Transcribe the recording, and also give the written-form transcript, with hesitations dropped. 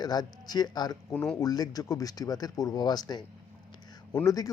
রাজ্যে আর কোনো উল্লেখযোগ্য বৃষ্টিপাতের পূর্বাভাস নেই। অন্যদিকে।